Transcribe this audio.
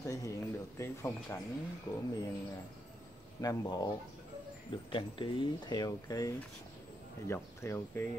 Thể hiện được cái phong cảnh của miền Nam Bộ, được trang trí theo cái dọc theo cái.